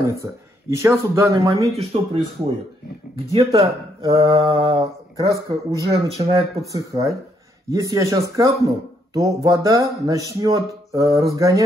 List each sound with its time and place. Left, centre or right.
0.0 s speech: centre
3.6 s speech: centre